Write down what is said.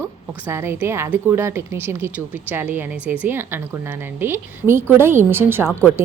ఒకసారి అయితే అది కూడా టెక్నీషియన్కి చూపించాలి అనేసి అనుకున్నానండి. మీకు కూడా ఈ మిషన్ షాక్ కొట్టింది.